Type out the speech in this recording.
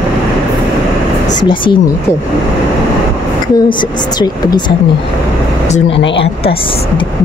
Sebelah sini ke? Ke straight pergi sana? Zul nak naik atas.